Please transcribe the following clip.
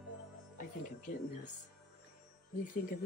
I think I'm getting this. What do you think of